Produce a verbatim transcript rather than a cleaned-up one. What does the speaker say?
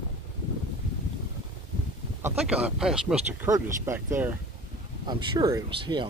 I think I passed Mister Curtis back there. I'm sure it was him.